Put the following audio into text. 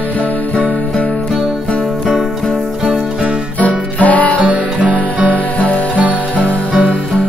The power of.